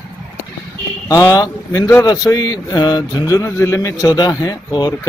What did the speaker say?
इंदिरा रसोई झुंझुनू जिले में 14 हैं और।